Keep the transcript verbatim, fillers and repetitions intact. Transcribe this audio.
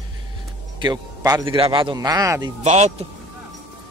Que eu paro de gravar do nada e volto.